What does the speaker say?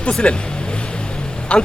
ছিলেন।